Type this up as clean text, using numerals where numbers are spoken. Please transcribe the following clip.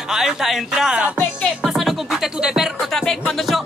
A esta entrada. ¿Sabés qué pasa? No cumpliste tu deber otra vez cuando yo